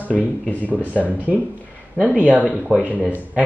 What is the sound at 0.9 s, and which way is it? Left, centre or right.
Speech, centre.